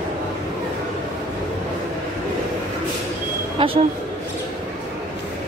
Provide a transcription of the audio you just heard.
আসো।